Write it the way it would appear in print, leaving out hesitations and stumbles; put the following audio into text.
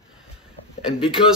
And because